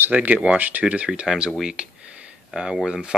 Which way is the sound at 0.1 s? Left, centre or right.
Right.